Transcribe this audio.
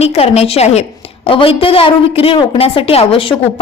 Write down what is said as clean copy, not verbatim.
करण्याची आहे. अवैध दारू विक्री रोखण्यासाठी आवश्यक उपाय.